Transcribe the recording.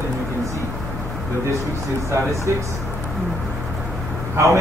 And you can see the descriptive statistics. How